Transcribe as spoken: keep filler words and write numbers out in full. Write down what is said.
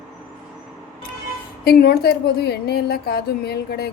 ಹಿಂಗೆ ನೋಡ್ತಾ ಇರ್ಬೋದು, ಎಣ್ಣೆ ಎಲ್ಲ ಕಾದು ಮೇಲ್ಗಡೆ.